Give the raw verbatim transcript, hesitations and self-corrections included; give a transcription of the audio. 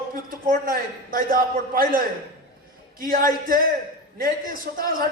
उपयुक्त कोण नाही. नाही तर आपण पाहिलंय की या इथे नेते स्वतःसाठी.